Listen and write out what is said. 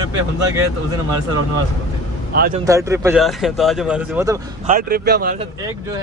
Trip पे हुंजा गए तो उस दिन हमारे साथ रब नवाज थे। आज हम थर्ड ट्रिप पे जा रहे हैं तो आज हमारे साथ, मतलब हर ट्रिप पे हमारे साथ एक जो है।